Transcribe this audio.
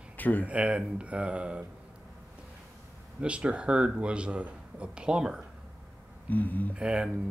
True. And Mr. Hurd was a plumber. Mm-hmm. And